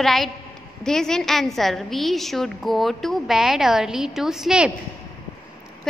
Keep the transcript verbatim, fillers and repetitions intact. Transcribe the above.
Write this in answer. We should go to bed early to sleep.